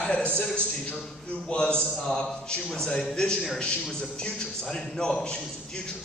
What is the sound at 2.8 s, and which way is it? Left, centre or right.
A man's voice, centre.